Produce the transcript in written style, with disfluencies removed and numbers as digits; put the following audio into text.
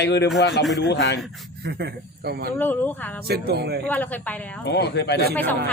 กว่าเดิมเพราะว่าเราไม่รู้ทาง ก็มัน รู้ค่ะเรา เส้นตรงเลย เพราะว่าเราเคยไปแล้ว อ๋อเคยไปแล้ว ไปสองค